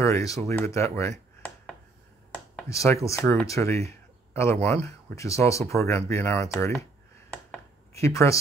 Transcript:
30, so leave it that way. We cycle through to the other one, which is also programmed to be an hour and 30. Keypress